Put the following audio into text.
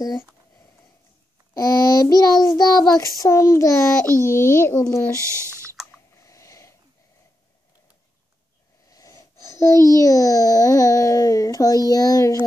Biraz daha baksam da iyi olur. Hayır, hayır.